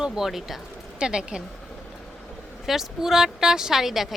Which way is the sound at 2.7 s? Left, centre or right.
Centre.